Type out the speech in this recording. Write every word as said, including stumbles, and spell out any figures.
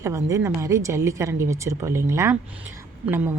வந்து இந்த மாதிரி ஜல்லிக்கரண்டி வச்சுருப்போம் இல்லைங்களா, நம்ம.